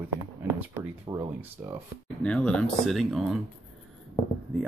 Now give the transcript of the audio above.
With you. I know it's pretty thrilling stuff. Now that I'm sitting on the